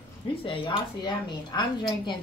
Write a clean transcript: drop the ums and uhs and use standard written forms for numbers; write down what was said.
You said y'all see that mean I'm drinking.